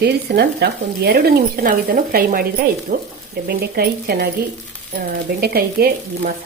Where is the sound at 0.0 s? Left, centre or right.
Right.